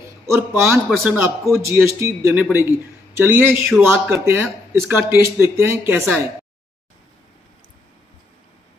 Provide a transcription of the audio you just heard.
और 5% आपको जीएसटी देनी पड़ेगी। चलिए शुरुआत करते हैं, इसका टेस्ट देखते हैं कैसा है।